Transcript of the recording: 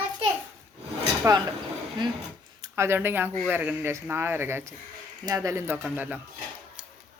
അപ്പോൾ അതുകൊണ്ട് ഞാൻ കൂവ് ഇറങ്ങണില്ല, നാളെ ഇറങ്ങാച്ചു. ഇനി അതെല്ലാം നോക്കണ്ടല്ലോ.